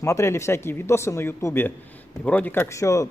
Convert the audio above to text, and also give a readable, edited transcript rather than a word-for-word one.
Смотрели всякие видосы на ютубе, и вроде как все